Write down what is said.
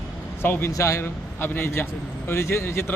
സൗബിൻ ഷാഹിറും അഭിനയിച്ച ഒരു ചിത്രം.